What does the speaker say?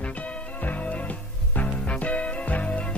(no speech)